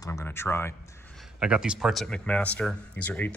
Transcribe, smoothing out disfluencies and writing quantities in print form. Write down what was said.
I'm going to try. I got these parts at McMaster. These are 1/8